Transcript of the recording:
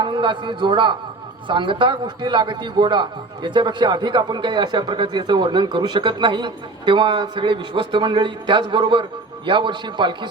आनंदासी जोडा, सांगता गोष्टी लागती गोडा. याच्यापेक्षा अधिक आपण काही अशा प्रकारचे याचं वर्णन करू शकत नाही. तेव्हा सगळे विश्वस्त मंडळी, त्याचबरोबर यावर्षी पालखी.